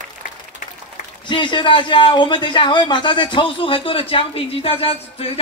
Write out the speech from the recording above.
谢谢大家，我们等一下还会马上再抽出很多的奖品，请大家。